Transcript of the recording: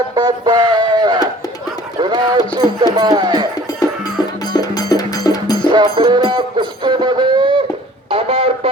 बाबा, कुणाची कमाय? संपलेल्या कुस्तीमध्ये अमर.